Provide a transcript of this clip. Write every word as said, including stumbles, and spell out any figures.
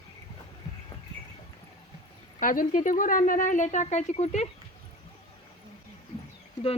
अजून किती गुरांना राहिले टाकायची कुठे? दोन.